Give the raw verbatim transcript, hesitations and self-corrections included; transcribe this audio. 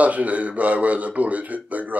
Fascinated by where the bullet hit the ground.